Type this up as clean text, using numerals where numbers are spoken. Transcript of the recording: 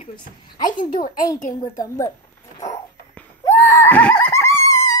I can do anything with them. Look.